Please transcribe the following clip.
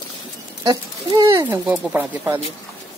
हमको पढ़ा दिया, पढ़ा दिया।